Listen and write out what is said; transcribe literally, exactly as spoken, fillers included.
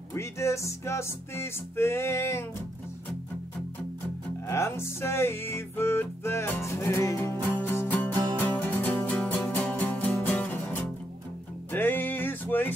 We discussed these things and savored their taste. Days wasted.